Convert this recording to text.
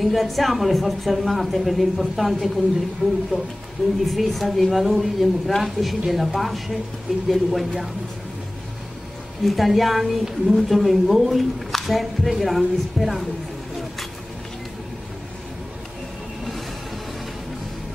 Ringraziamo le Forze Armate per l'importante contributo in difesa dei valori democratici, della pace e dell'uguaglianza. Gli italiani nutrono in voi sempre grandi speranze.